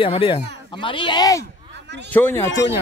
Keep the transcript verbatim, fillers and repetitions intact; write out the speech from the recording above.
María. Amarilla, ey. Chuña, chuña.